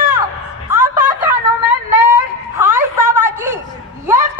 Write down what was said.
Ապականում է մեր հայ զավակի և